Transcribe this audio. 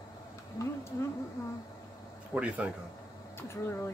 What do you think of? It's really, really